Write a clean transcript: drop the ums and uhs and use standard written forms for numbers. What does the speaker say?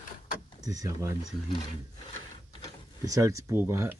Das ist ja Wahnsinn hinten. Die Salzburger.